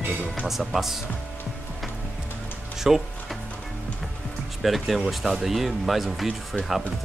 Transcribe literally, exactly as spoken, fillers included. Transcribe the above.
Todo passo a passo. Show? Espero que tenham gostado aí. Mais um vídeo, foi rápido.